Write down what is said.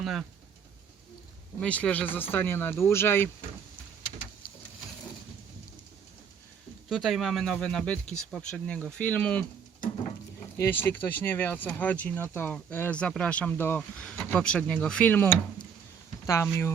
Myślę, że zostanie na dłużej. Tutaj mamy nowe nabytki z poprzedniego filmu. Jeśli ktoś nie wie, o co chodzi, no to zapraszam do poprzedniego filmu. Tam już.